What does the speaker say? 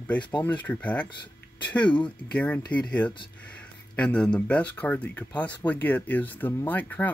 Baseball mystery packs, 2 guaranteed hits, and then the best card that you could possibly get is the Mike Trout.